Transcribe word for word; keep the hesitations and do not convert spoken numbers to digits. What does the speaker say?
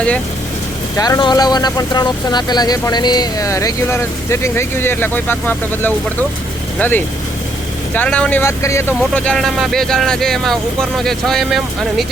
છે. ચારણો હલાવવાના પણ ત્રણ ઓપ્શન આપેલા છે, પણ એની રેગ્યુલર સેટિંગ થઈ ગયું છે એટલે કોઈ પાકમાં આપણે બદલાવવું પડતું નથી. ચારણાઓની વાત કરીએ તો મોટો ચારણામાં બે ચારણા છે, એમાં ઉપરનો છે છ એમએમ અને નીચે.